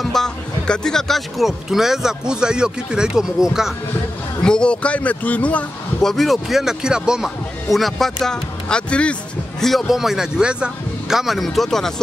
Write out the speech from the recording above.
Kwamba katika cash crop tunaweza kuuza hiyo kitu inaitwa muguka. Muguka imetuinua kwa vile ukienda kila boma unapata at least hiyo boma inajiweza, kama ni mtoto anasoma.